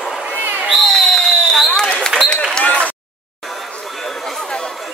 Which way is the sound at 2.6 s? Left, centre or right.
Left.